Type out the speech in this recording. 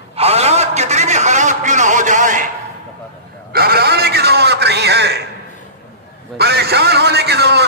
हालात कितनी भी खराब क्यों ना हो जाएं, घबराने की जरूरत नहीं है, परेशान होने की जरूरत।